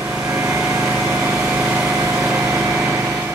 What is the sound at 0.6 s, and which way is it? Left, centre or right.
Light engine, right.